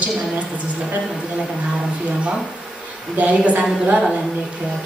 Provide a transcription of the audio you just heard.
Csinálni ezt az üzletet, mert ugye nekem három fiam van, de igazándiból arra lennék.